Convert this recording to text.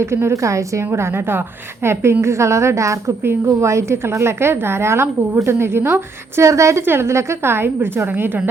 ഒരു കാഴ്ചയും കൂടാണ് കേട്ടോ. Pink colour, dark pink, white കളറിലൊക്കെ ധാരാളം പൂവിട്ട് നിൽക്കുന്നു. ചെറുതായിട്ട് ചിലതിലൊക്കെ കായും പിടിച്ചു തുടങ്ങിയിട്ടുണ്ട്.